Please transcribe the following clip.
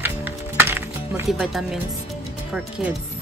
Multivitamins for kids.